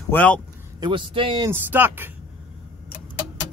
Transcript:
Well, it was staying stuck.